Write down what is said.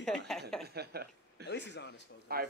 At least he's honest, folks. All right.